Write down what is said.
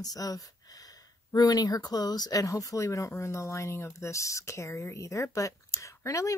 Of ruining her clothes, and hopefully we don't ruin the lining of this carrier either, but we're gonna leave